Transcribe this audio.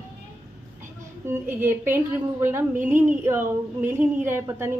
ये paint removal ना मिल ही नहीं रहा है, पता नहीं।